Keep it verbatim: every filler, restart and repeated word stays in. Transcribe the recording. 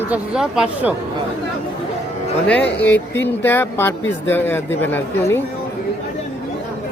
পঞ্চাশ হাজার পাঁচশো, মানে এই তিনটা পার পিস দিবেন আর কি উনি।